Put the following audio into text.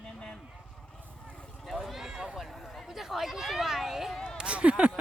กูจะขอให้กูสวย